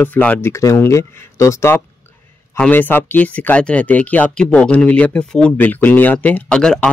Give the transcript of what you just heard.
Flower दिख रहे होंगे। दोस्तों, आप हमेशा आपकी शिकायत रहती है कि आपकी बोगनविलिया पे फूल बिल्कुल नहीं आते। अगर